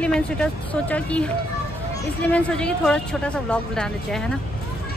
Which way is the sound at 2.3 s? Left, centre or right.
Centre.